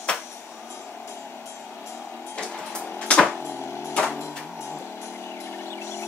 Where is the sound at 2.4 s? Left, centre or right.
Centre.